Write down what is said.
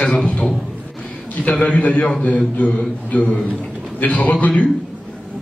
Très important, qui t'a valu d'ailleurs d'être reconnu.